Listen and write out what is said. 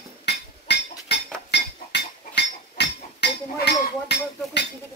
Quanto mais eu voto, mais eu tô conhecido.